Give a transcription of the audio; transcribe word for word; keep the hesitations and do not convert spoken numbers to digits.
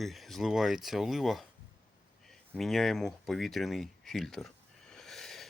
Зливається олива, міняємо повітряний фільтр.